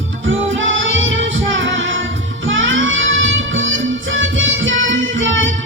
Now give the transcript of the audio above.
প্রলয়ের সার মায়ার গুচ্ছ যে জাল যায়।